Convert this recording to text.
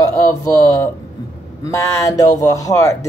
Of a mind over heart.